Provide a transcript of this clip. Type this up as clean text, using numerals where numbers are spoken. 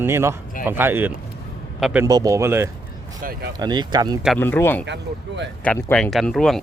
นี้เนาะของค่ายอื่น ก็เป็นโบโบมาเลย ใช่ครับ อันนี้กันมันร่วง กันหลุดด้วย กันแกว่งกันร่วง